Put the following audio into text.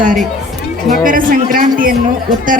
ಮಕರ ಸಂಕ್ರಾಂತಿಯನ್ನು ಉತ್ತರ.